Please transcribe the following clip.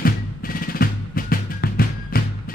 (no speech)